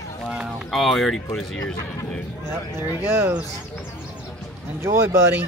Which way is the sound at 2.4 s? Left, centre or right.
Right.